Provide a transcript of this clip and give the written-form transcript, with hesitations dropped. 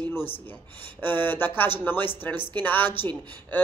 Iluzije. Da kažem na moj strelski način,